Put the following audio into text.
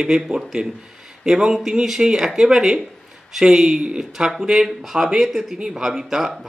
ভেবে পড়তেন এবং তিনি সেই একেবারে সেই ঠাকুরের ভাবেতে তিনি ভাবিতা।